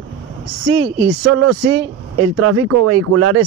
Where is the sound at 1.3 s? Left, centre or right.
Right.